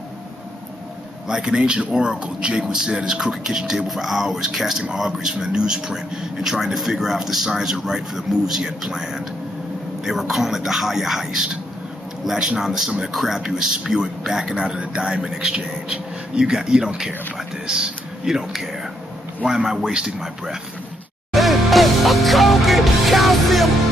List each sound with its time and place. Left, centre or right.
1.3 s a man's voice: centre
21.3 s music: centre